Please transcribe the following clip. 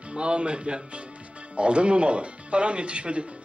Mal almaya gelmiştim. Aldın mı malı? Param yetişmedi.